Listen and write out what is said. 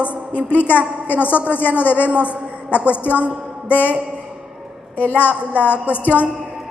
Implica que nosotros ya no debemos la cuestión de la cuestión.